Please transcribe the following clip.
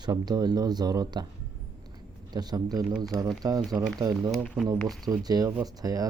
শব্দ হইল জড়তা। এটা শব্দ হইল জড়তা। জড়তা হইল কোনো বস্তু যে অবস্থায়।